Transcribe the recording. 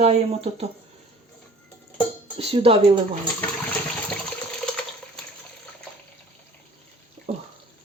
Даємо то сюди виливаємо. О.